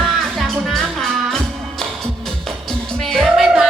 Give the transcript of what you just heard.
จากคุณน้าค่ะ แหม่ไม่ทั